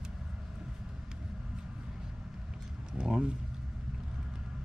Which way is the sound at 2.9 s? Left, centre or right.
Centre.